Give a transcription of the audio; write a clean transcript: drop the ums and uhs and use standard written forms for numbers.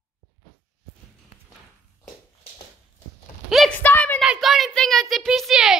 Next time and I got anything at the PCA.